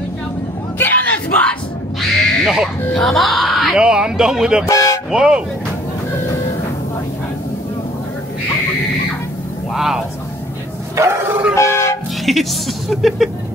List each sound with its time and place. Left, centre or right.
0.7 s crowd: left
2.0 s crow: centre
2.9 s speech: centre
3.7 s speech: centre
4.6 s toot: left
5.1 s speech: centre
9.8 s speech: centre
11.0 s bow-wow: right
11.5 s a sound: left
12.3 s speech: centre